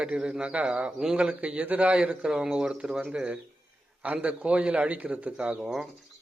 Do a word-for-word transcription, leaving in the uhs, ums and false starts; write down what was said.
கேட்டீங்கன்னாக்கா, உங்களுக்கு எதிராக இருக்கிறவங்க ஒருத்தர் வந்து அந்த கோயிலை அழிக்கிறதுக்காகவும்.